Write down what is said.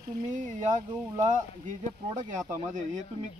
तुम्ही या गहूला हे जे प्रोडक्ट आहे हातामध्ये, हे तुम्ही.